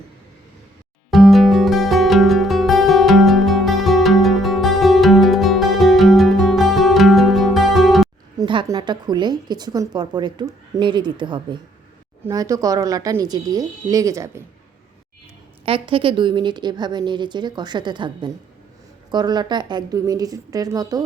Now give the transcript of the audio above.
ঢাকনাটা খুলে কিছুক্ষণ পরপর একটু নেড়ে দিতে হবে, নয়তো করলাটা নিচে দিয়ে লেগে যাবে। 1 থেকে 2 মিনিট এভাবে নেড়ে চেড়ে কষাতে থাকবেন। করলাটা 1-2 মিনিটের মতো।